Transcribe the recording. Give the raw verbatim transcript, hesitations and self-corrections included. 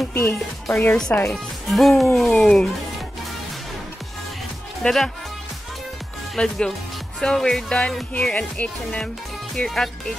For your size. Boom! Dada, let's go. So we're done here at H and M. Here at H.